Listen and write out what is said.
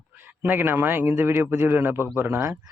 இன்றைக்கி நாம் இந்த வீடியோ பதிவில் என்ன பார்க்க போகிறோன்னா,